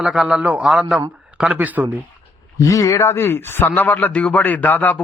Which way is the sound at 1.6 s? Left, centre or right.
Right.